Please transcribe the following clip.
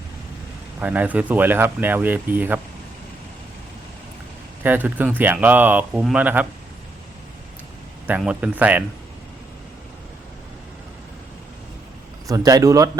ภายในสวยๆเลยครับ แนว VIP ครับ แค่ชุดเครื่องเสียงก็คุ้มแล้วนะครับ แต่งหมดเป็นแสน สนใจดูรถ